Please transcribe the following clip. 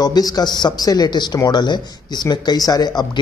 24 का सबसे latest model है, जिसमें कई सारे अपडेट।